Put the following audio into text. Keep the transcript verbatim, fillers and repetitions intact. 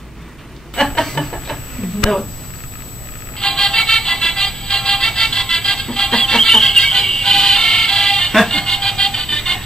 No.